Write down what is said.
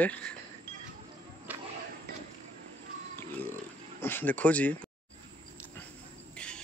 ଦେଖାଉଛି।